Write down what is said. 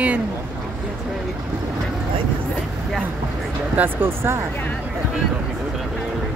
In. Yeah. That's cool stuff.